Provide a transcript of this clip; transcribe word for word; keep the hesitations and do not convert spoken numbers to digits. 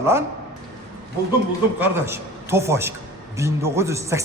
Lan? Buldum buldum kardeş. Tofaş bin dokuz yüz seksen.